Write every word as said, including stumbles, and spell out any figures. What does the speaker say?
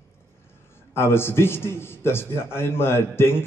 Aber es ist wichtig, dass wir einmal denken.